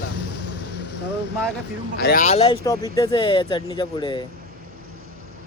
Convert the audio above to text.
मागं फिरून. अरे आलाय स्टॉप इथेच आहे चढणीच्या पुढे.